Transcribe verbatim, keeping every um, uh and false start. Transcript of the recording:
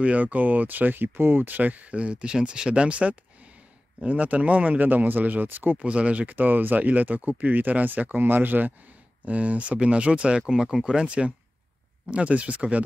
Około trzech i pół, trzech tysięcy siedemset. Na ten moment wiadomo, zależy od skupu, zależy kto za ile to kupił i teraz jaką marżę sobie narzuca, jaką ma konkurencję. No to jest wszystko wiadomo.